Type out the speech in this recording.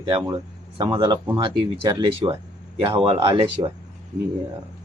त्यामुळं समाजाला पुन्हा ते विचारल्याशिवाय, ते अहवाल आल्याशिवाय मी.